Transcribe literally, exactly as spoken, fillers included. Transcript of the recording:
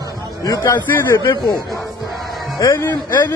You can see the people. Any any.